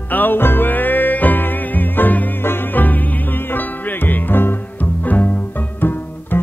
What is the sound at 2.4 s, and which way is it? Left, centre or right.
Music, left.